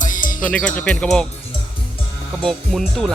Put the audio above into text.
ตัวนี้ก็จะเป็นกระบอกหมุนตู้